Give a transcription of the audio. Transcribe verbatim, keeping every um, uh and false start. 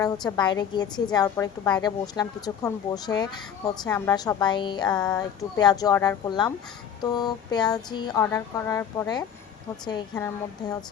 হচ্ছে বাইরে গিয়েছি, যাওয়ার পরে একটু বাইরে বসলাম, কিছুক্ষণ বসে হচ্ছে আমরা সবাই একটু পেঁয়াজু অর্ডার করলাম। তো পেঁয়াজি অর্ডার করার পরে হচ্ছে এখানের মধ্যে হচ্ছে।